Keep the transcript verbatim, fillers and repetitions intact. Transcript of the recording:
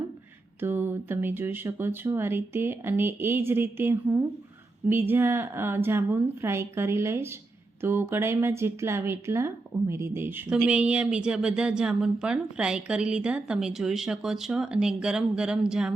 તો તમે જોઈ શકો છો આ રીતે. અને એ જ રીતે હું બીજા જાંબુન ફ્રાય કરી લઈશ. તો કડાઈમાં જેટલા આવે એટલા ઉમેરી દઈશું. તો મેં અહીંયા બીજા બધા જામુન પણ ફ્રાય કરી લીધા, તમે જોઈ શકો છો. અને ગરમ ગરમ જામુન.